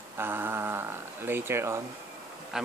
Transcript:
Later on.